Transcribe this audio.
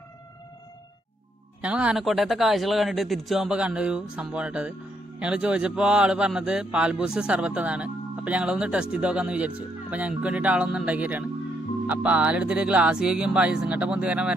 ഞങ്ങൾ ആനക്കോട്ടയത്തെ കാഴ്ചകൾ കണ്ടിട്ട് തിരിച്ചു പോകുമ്പോൾ കണ്ടൊരു സംഭവമാണ് കേട്ടത്. ഞങ്ങൾ ചോദിച്ചപ്പോൾ ആള് പറഞ്ഞത് പാൽബൂസ് സർബത്തെന്നാണ്. അപ്പോൾ ഞങ്ങളൊന്ന് ടെസ്റ്റ് ചെയ്ത് നോക്കാമെന്ന് വിചാരിച്ചു. അപ്പോൾ ഞങ്ങൾക്ക് വേണ്ടിയിട്ട് ആളൊന്ന് ഉണ്ടാക്കിയിട്ടാണ്. അപ്പോൾ ആളെടുത്തിട്ട് ഗ്ലാസ് ചോദിക്കുമ്പോൾ ഐസും കട്ട പൊന്തി കാരണം.